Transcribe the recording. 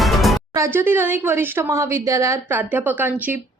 राज्यातील अनेक वरिष्ठ महाविद्यालयात प्राध्यापकांची.